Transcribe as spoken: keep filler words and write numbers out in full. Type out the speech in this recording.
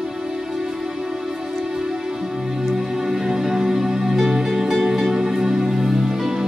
(no speech)